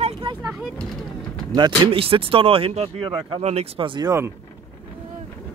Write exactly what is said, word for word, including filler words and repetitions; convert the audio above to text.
Gleich nach hinten. Na Tim, ich sitz doch noch hinter dir, da kann doch nichts passieren.